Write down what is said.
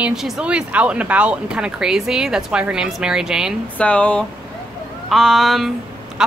She's always out and about and kind of crazy. That's why her name's Mary Jane. So, I'll